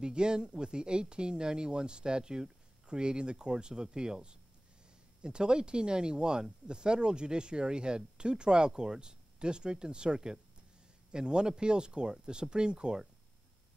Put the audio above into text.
Begin with the 1891 statute creating the Courts of Appeals. Until 1891, the federal judiciary had two trial courts, district and circuit, and one appeals court, the Supreme Court.